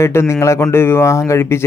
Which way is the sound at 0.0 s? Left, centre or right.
Left.